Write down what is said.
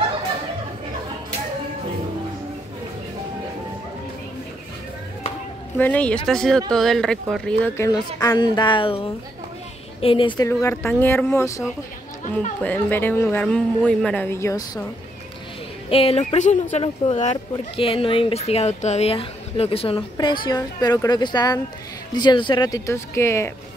Bueno, y esto ha sido todo el recorrido que nos han dado en este lugar tan hermoso. Como pueden ver, es un lugar muy maravilloso. Los precios no se los puedo dar porque no he investigado todavía lo que son los precios, pero creo que estaban diciendo hace ratitos que